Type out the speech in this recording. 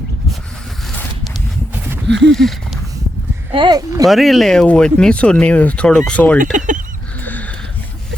ભરી લે એવું હોય તો મીસું ની થોડુંક સોલ્ટ.